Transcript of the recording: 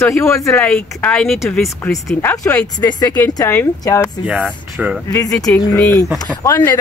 So he was like, I need to visit Christine. Actually, it's the second time Charles is visiting me. Only.